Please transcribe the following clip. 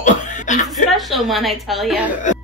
He's a special one, I tell you.